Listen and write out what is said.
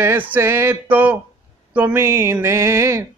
ऐसे तो तुम्ही ने।